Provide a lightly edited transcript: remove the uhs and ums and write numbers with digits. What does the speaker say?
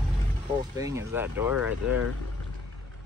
Whole thing is that door right there.